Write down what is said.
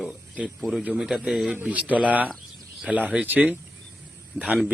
এই পুরো জমিটাতে বীজতলা ফেলা হয়েছে ধান।